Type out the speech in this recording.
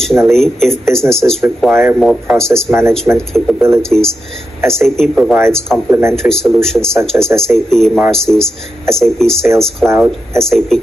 Additionally, if businesses require more process management capabilities, SAP provides complementary solutions such as SAP Emarsys, SAP Sales Cloud, SAP